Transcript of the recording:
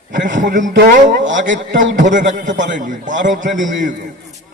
শেষ পর্যন্ত আগেরটাও ধরে রাখতে পারেনি, 12-তে নেমে এলো।